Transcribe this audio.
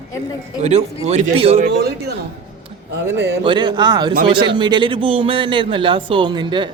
ഒരു സോഷ്യൽ മീഡിയയിൽ ഒരു ഭൂമി തന്നെ ആയിരുന്നല്ലോ ആ സോങ്ങിന്റെ.